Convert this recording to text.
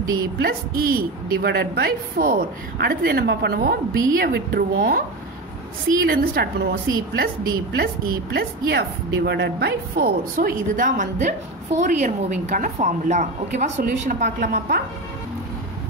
D plus E divided by 4. அடுத்தது என்னப்பா பண்ணுவோம்? பியை விட்டுருவோம், சிலேருந்து ஸ்டார்ட் பண்ணுவோம். C plus D plus E plus F divided by 4. So இதுதான் வந்து 4 இயர் மூவிங்க்கான ஃபார்முலா. ஓகேவா? சொல்யூஷனை பார்க்கலாமாப்பா?